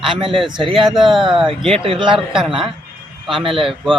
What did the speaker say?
ಆಮೇಲೆ ಸರಿಯಾದ ಗೇಟ್ ಇರಲಾರ್ದ ಕಾರಣ ಆಮೇಲೆ.